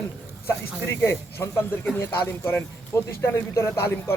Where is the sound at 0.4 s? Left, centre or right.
Left.